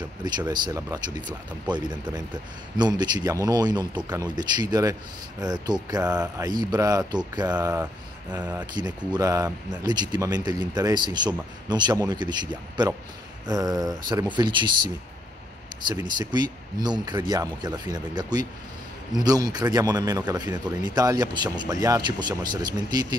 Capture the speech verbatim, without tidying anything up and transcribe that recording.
Ricevesse l'abbraccio di Zlatan. Poi evidentemente non decidiamo noi, non tocca a noi decidere, eh, tocca a Ibra, tocca eh, a chi ne cura legittimamente gli interessi, insomma non siamo noi che decidiamo, però eh, saremo felicissimi se venisse qui. Non crediamo che alla fine venga qui, non crediamo nemmeno che alla fine torni in Italia, possiamo sbagliarci, possiamo essere smentiti.